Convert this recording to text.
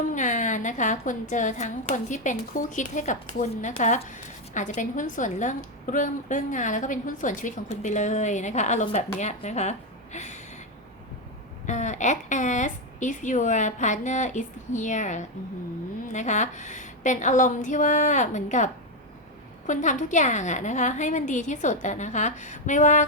งานนะคะ คุณเจอทั้งคนที่เป็นคู่คิดให้กับคุณนะคะ อาจจะเป็นหุ้นส่วนเรื่องงานแล้วก็เป็นหุ้นส่วนชีวิตของคุณไปเลยนะคะ อารมณ์แบบนี้นะคะ Act as if your partner is here นะคะ เป็นอารมณ์ที่ว่าเหมือนกับ คุณทำทุกอย่างอะนะคะ ให้มันดีที่สุดอะนะคะ ไม่ว่า